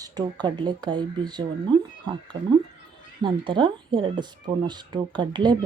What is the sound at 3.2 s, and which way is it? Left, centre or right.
Speech, centre.